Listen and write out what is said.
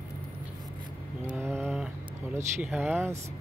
و حالا چی هست؟